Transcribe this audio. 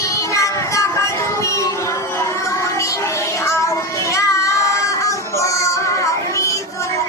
اتخذوا من دونه أولياء الله حفيظ.